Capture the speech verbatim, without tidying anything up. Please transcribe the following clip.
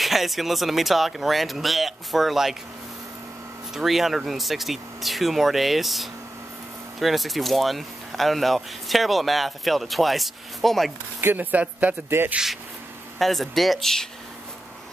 Guys can listen to me talk and rant and bleh for like three hundred sixty-two more days. three hundred sixty-one. I don't know. Terrible at math. I failed it twice. Oh my goodness, that's, that's a ditch. That is a ditch.